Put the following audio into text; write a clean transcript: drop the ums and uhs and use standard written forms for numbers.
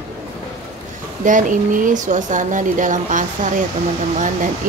Dan ini suasana di dalam pasar ya teman-teman. Dan